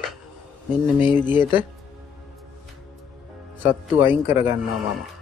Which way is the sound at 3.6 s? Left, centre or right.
Centre.